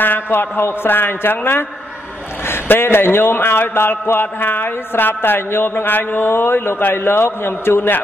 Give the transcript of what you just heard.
គាត់ហូបស្រាអញ្ចឹងណា។ ពេលដែលញោមឲ្យដល់គាត់ហើយ ស្រាប់តែញោមនឹងឯង អូយលោកឯលោក ខ្ញុំជូនអ្នក